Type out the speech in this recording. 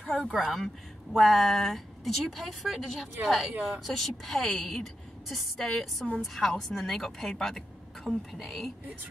Program where, did you pay for it? Did you have to pay? Yeah. So she paid to stay at someone's house and then they got paid by the company. It's